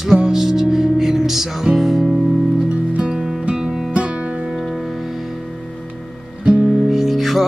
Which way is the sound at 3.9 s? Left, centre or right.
Right.